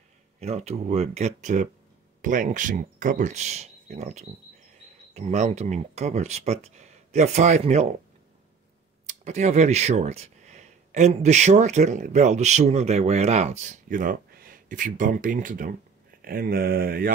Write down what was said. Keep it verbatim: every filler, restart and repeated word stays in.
You know, to uh, get uh, planks in cupboards, you know, to, to mount them in cupboards. But they are five mil, but they are very short. And the shorter, well, the sooner they wear out, you know, if you bump into them. And uh, yeah.